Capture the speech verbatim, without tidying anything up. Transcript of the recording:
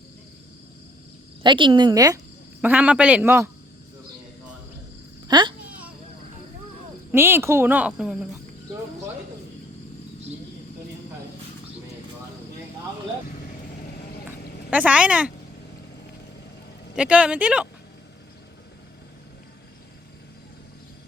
ใช้กิ่งหนึ่งเด้มาห้ามมาไปเล่นบ่ ฮะ นี่คู่นอกนี่มันบ่ ไปสายนะ จะเกิดมันติลูก